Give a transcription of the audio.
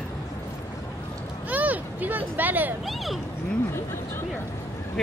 This one's better. It's weird.